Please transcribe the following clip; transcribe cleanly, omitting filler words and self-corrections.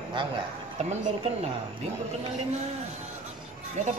Paham nggak? Teman baru kenal, dia baru kenal dia mah. Ya, tapi.